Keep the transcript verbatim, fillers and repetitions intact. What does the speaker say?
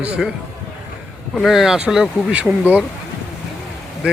মানে আসলে খুবই সুন্দর।